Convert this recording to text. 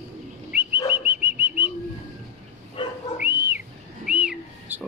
So,